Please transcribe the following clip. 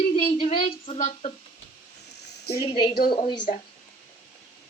Değdi ve fırlattım. Elim değdi o yüzden.